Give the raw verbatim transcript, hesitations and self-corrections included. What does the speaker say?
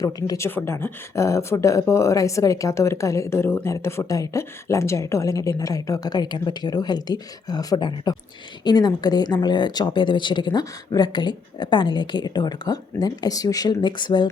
Protein rich ഫുഡാണ്. Food ഇപ്പോൾ rice കഴിക്കാത്തവർക്ക് അതിൽ ഇതൊരു നേരത്തെ ഫുഡായിട്ട്, ലഞ്ചായിട്ടോ അല്ലെങ്കിൽ ഡിന്നറായിട്ടോ ഒക്കെ കഴിക്കാൻ പറ്റിയൊരു ഹെൽത്തി ഫുഡാണ് കേട്ടോ. ഇനി നമുക്കത് നമ്മൾ ചോപ്പ് ചെയ്ത് വെച്ചിരിക്കുന്ന ബ്രക്കലി പാനിലേക്ക് ഇട്ട് കൊടുക്കുക. Then as usual, mix well.